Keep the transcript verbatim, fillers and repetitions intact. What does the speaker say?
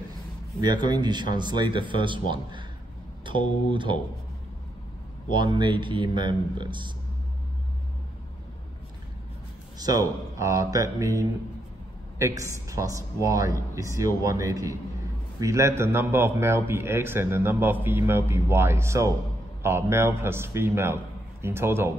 We are going to translate the first one. Total one eighty members. So uh, that means X plus Y is equal to one eighty. We let the number of male be X and the number of female be Y. So uh, male plus female in total.